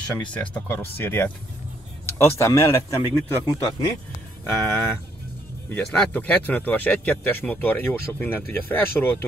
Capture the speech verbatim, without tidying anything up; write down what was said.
Sem hiszi ezt a karosszériát. Aztán mellettem még mit tudok mutatni? Uh, ugye ezt láttuk, hetvenöt lovas egy kettes motor, jó sok mindent ugye felsoroltunk.